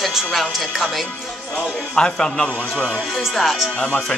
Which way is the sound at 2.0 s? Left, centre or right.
Centre.